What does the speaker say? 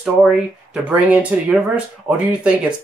Story to bring into the universe, or do you think it's